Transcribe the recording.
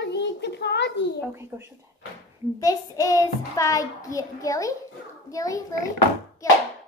The party. Okay, go show Daddy. This is by Gilly? Gilly? Lily? Gilly.